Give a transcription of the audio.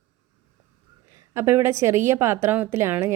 അപ്പോൾ ഇവിടെ ചെറിയ പാത്രത്തിലാണ്.